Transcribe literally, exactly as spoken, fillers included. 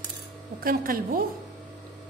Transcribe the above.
وكنقلبوه.